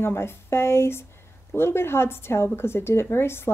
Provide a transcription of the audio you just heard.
On my face. A little bit hard to tell because I did it very